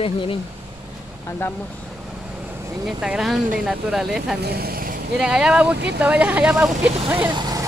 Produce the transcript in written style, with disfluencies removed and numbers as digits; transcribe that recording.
Miren, andamos en esta grande naturaleza, miren. Miren, allá va Buquito, vaya, allá va Buquito, miren.